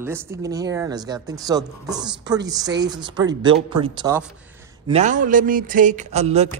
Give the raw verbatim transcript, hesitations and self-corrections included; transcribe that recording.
Listing in here, and it's got things. So this is pretty safe. It's pretty built, pretty tough. Now let me take a look.